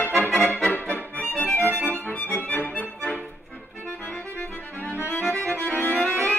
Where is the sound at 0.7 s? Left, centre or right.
Left.